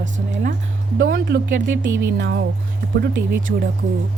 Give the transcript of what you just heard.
వస్తుంది. ఎలా? Don't look at the TV now. ఇప్పుడు టీవీ చూడకు.